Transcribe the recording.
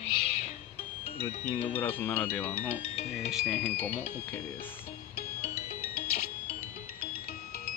ルッキンググラスならではの視点変更も OK です。